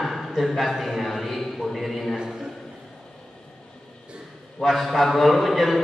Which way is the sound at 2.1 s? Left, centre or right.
Centre.